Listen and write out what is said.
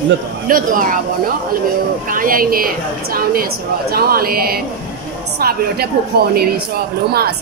လွတ်သွားတာပေါ့နော်။အဲ့လိုမျိုးကားရိုက်နဲ့အကြောင်းနဲ့ဆိုတော့အကြောင်းကလည်းစပြီးတော့တက်ဖို့ခေါ်နေပြီဆိုတော့ဘလို့မှ။